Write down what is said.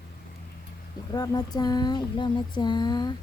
อีกรอบนะจ๊ะ อีกรอบนะจ๊ะ